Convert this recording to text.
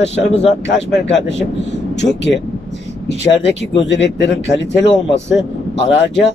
Arkadaşlarımız var. Kaçmayın kardeşim. Çünkü içerideki gözeneklerin kaliteli olması araca